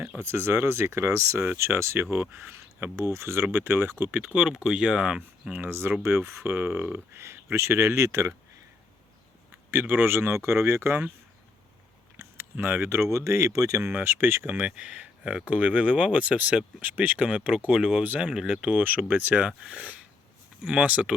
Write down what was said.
Оце зараз якраз час його був зробити легку підкормку. Я зробив, коротше, літр підброженого коров'яка на відро води, і потім шпичками, коли виливав оце все, шпичками проколював землю для того, щоб ця маса тут.